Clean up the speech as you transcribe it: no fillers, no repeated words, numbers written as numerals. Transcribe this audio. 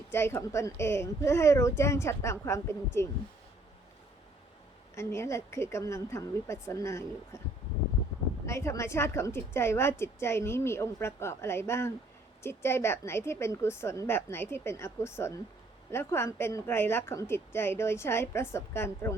ใจของตนเองเพื่อให้รู้แจ้งชัดตามความเป็นจริง อันนี้แหละคือกำลังทำวิปัสสนาอยู่ค่ะ ในธรรมชาติของจิตใจว่าจิตใจนี้มีองค์ประกอบอะไรบ้าง จิตใจแบบไหนที่เป็นกุศลแบบไหนที่เป็นอกุศล และความเป็นไตรลักษณ์ของจิตใจโดยใช้ประสบการณ์ตรง